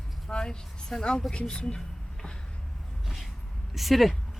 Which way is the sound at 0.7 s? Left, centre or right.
Left.